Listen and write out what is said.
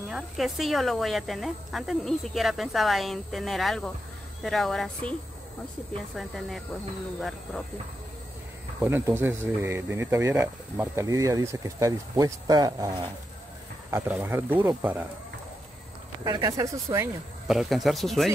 Que sí, yo lo voy a tener. Antes ni siquiera pensaba en tener algo, pero ahora sí, hoy sí pienso en tener pues un lugar propio. Bueno, entonces, Dinita Viera, Marta Lidia dice que está dispuesta a trabajar duro para alcanzar su sueño. Para alcanzar su sueño.